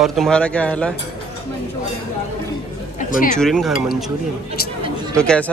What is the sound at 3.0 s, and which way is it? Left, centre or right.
Speech, left.